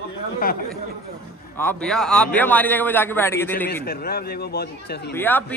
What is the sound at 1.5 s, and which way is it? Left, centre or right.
A man's voice, centre.